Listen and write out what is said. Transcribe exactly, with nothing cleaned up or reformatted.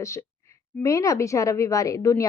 છે. મેના બીજા રવિવારે દુનિયા.